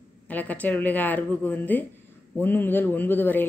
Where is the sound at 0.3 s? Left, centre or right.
Centre.